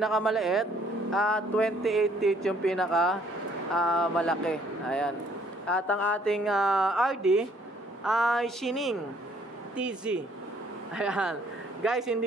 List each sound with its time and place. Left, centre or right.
0.0 s speech: centre